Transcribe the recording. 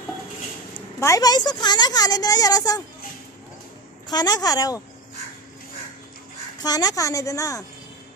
भाई भाई इसको खाना खाने देना जरा सा, खाना खा रहा है वो, खाना खाने देना।